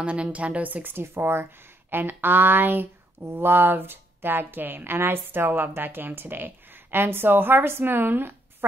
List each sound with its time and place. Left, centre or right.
0.0 s speech: right
0.8 s a woman's voice: right